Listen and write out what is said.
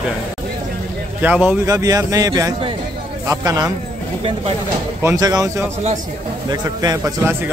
क्या भाव बिका भैया आपने ये प्याज? आपका नाम? भूपेंद्र पाटीदार। कौन से गांव से हो? पचलासी। देख सकते हैं पचलासी।